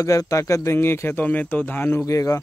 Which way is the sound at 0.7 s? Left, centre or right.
Left.